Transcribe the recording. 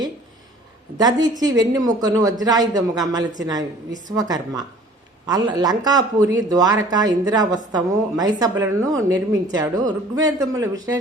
దధీచి వెన్నెముకను వజ్రాయుధముగా మలచిన విశ్వకర్మ. లంకాపూరి, ద్వారక, ఇంద్రప్రస్థము, మైసభలను నిర్మించాడు. ఋగ్వేదముల విశేష.